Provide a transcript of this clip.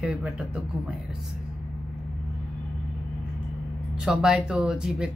ওই বেটা তো ঘুমায় গেছে। সবাই তো জিভে।